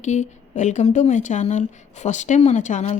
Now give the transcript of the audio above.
Welcome to my channel. First time మన channel.